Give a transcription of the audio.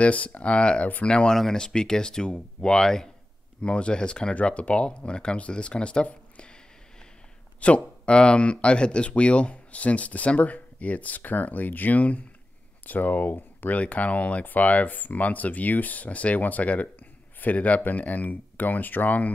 This from now on, I'm going to speak as to why Moza has kind of dropped the ball when it comes to this kind of stuff. So I've had this wheel since December. It's currently June, so really kind of like 5 months of use. I say once I got it fitted up and going strong.